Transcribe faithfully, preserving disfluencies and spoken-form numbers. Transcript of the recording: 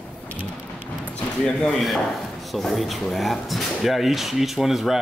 To be a millionaire. So they're each wrapped? Yeah, each, each one is wrapped.